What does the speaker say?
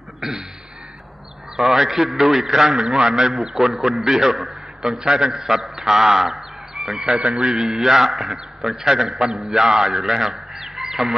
ขอให้คิดดูอีกครั้งหนึ่งว่าในบุคคลคนเดียวต้องใช้ทั้งศรัทธาต้องใช้ทั้งวิริยะต้องใช้ทั้งปัญญาอยู่แล้ว ทำไม